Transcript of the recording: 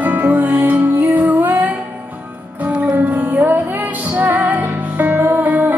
When you wake on the other side.